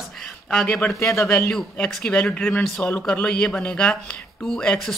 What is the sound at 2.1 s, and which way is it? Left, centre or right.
Speech, centre.